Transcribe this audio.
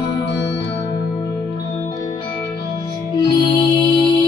Ni.